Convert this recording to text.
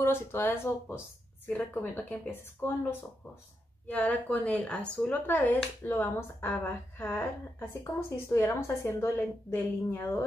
Y todo eso, pues sí recomiendo que empieces con los ojos. Y ahora con el azul otra vez lo vamos a bajar, así como si estuviéramos haciendo el delineador.